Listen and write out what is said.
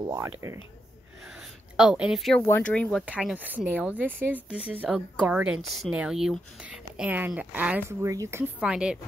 Water. Oh, and if you're wondering what kind of snail this is, this is a garden snail. And as where you can find it,